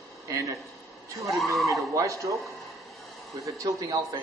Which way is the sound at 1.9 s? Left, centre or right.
Right.